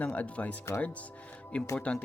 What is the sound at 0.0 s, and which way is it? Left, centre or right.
Speech, left.